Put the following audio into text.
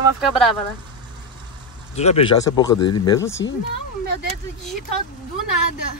Vai ficar brava, né? Tu já beijasse a boca dele mesmo assim? Não, meu dedo digitou do nada.